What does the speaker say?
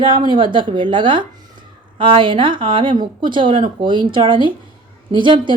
శ్రీరాముని వద్దకు వెళ్ళగా ఆయన ఆమె ముక్కు చెవులను కోయించాడని నిజం.